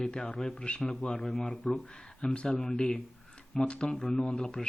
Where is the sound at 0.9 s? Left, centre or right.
Centre.